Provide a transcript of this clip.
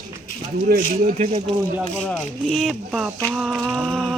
দূরে দূরে থেকে করুন যা করার। এ বাবা।